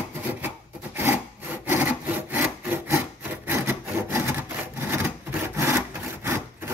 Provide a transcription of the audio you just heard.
(no speech)